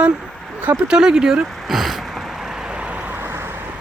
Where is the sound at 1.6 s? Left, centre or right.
Centre.